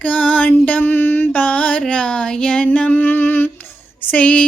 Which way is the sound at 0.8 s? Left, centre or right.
Left.